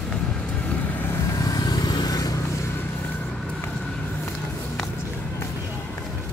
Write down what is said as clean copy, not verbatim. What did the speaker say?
(no speech)